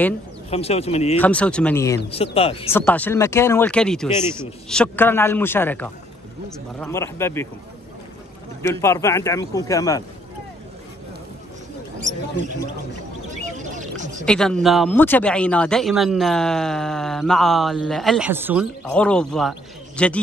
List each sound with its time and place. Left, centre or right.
0.5 s speech: centre
1.2 s speech: centre
2.8 s speech: centre
8.6 s speech: centre
13.6 s a sound: centre
14.2 s speech: centre